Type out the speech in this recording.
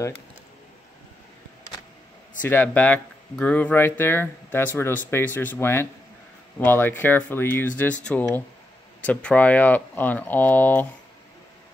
See that back groove right there? That's where those spacers went. While I carefully use this tool to pry up on all